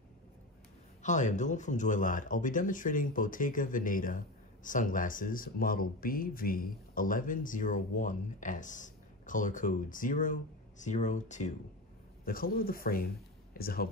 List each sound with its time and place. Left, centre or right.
1.0 s speech: left